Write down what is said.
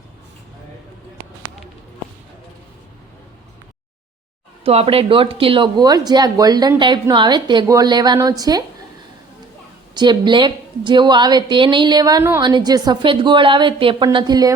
તો આપણે 1.5 કિલો ગોળ, જે આ ગોલ્ડન ટાઈપનો આવે તે ગોળ લેવાનો છે. જે બ્લેક જેવો આવે તે નહીં લેવાનો અને જે સફેદ ગોળ આવે તે પણ નથી લેવાનો.